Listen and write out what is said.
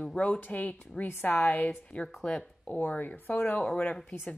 rotate, resize your clip or your photo or whatever piece of